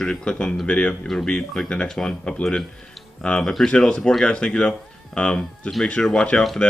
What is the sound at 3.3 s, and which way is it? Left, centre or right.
Speech, left.